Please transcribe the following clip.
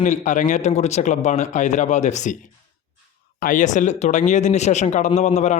അരങ്ങേറ്റം കുറിച്ച ക്ലബ്ബാണ് Hyderabad FC. ISL തുടങ്ങിയതിന് ശേഷം കടന്നു വന്നവരാണ്.